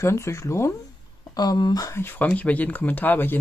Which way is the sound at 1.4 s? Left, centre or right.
Left.